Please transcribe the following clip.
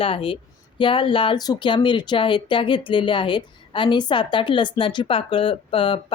आहे. या लाल सुक्या मिरच्या आहेत त्या घेतलेल्या आहेत आणि 7-8 लसणाची.